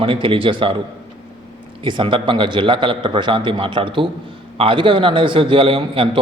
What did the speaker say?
తెలియజేశారు. ఈ సందర్భంగా జిల్లా కలెక్టర్ ప్రశాంతి మాట్లాడుతూ ఆదికవి నన్నయ్య విశ్వవిద్యాలయం ఎంతో